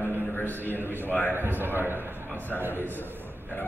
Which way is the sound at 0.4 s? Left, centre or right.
Left.